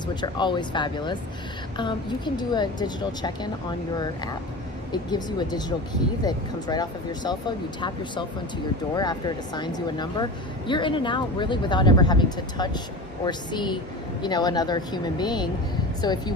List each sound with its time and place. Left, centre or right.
0.1 s speech: centre
4.9 s speech: centre